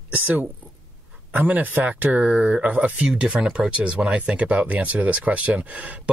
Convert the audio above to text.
So I'm going to factor a few different approaches when I think about the answer to this question.